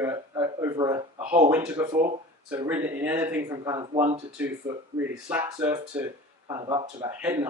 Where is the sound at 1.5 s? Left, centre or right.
Centre.